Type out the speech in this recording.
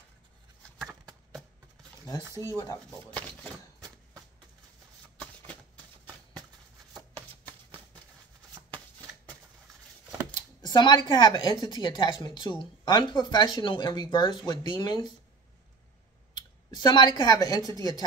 Let's see what that was. Somebody could have an entity attachment too. Unprofessional in reverse with demons. Somebody could have an entity attachment.